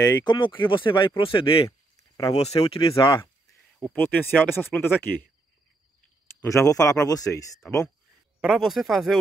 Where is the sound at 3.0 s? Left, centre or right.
Left.